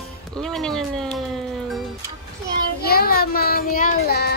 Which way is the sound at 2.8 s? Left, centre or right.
Left.